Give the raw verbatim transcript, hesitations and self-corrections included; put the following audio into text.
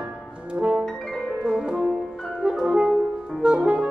(no speech)